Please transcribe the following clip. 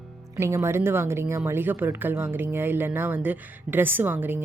நீங்கள் மருந்து வாங்குறீங்க, மளிகை பொருட்கள் வாங்குறீங்க, இல்லைன்னா வந்து ட்ரெஸ்ஸு வாங்குறீங்க.